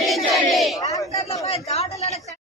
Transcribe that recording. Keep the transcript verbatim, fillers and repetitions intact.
డాక్టర్లపై దాడులను.